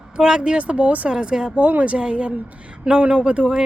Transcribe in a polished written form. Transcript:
થોડાક દિવસ તો બહુ સરસ ગયા, બહુ મજા આવી એમ, નવું નવું બધું હોય.